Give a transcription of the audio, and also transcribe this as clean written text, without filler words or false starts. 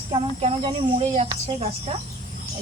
কেমন কেন জানি মরে যাচ্ছে গাছটা।